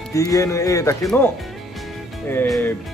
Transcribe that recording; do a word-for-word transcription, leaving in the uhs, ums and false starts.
ディーエヌエーだけの、えー、